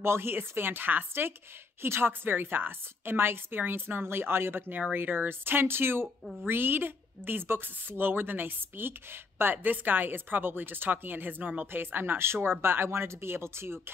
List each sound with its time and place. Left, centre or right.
0.0 s speech: right